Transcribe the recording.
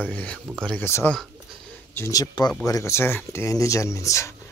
गरेको छ, जुन चाहिँ पाप गरेको छ, त्यही नै जन्मिन्छ।